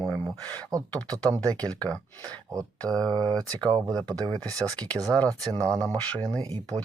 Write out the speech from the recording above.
Ну, тобто там декілька. От цікаво буде подивитися, скільки зараз ціна на машини, і потім.